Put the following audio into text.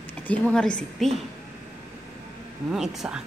Ito yung mga recipe. Ito sa akin.